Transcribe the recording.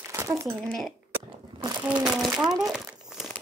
I'll see you in a minute. Okay, now I got it.